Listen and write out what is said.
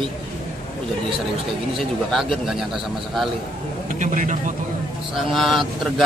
Oh, jadi serius kayak gini saya juga kaget, nggak nyangka sama sekali. Beredar foto. Sangat terganggu.